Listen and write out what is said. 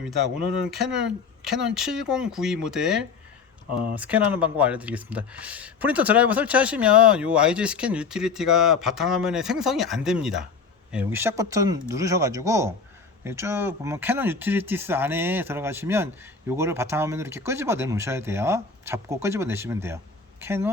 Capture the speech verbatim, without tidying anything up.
입니다. 오늘은 캐논, 캐논 칠공구이 모델 어, 스캔하는 방법 알려드리겠습니다. 프린터 드라이버 설치하시면 요 아이지 Scan Utility가 바탕화면에 생성이 안 됩니다. 예, 여기 시작 버튼 누르셔가지고 예, 쭉 보면 Canon Utilities 안에 들어가시면 요거를 바탕화면으로 이렇게 끄집어 내놓으셔야 돼요. 잡고 끄집어 내시면 돼요. 캐논.